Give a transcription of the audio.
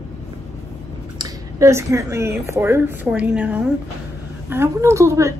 It is currently 4:40 now. I went a little bit